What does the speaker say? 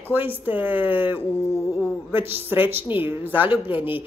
Koji ste već srećni, zaljubljeni?